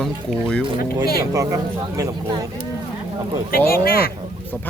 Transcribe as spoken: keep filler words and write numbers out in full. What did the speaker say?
องกุยโอ้ โดยเชื่อมต่อกับแม่น้ำโขง อำเภอ อ๋อ สะพ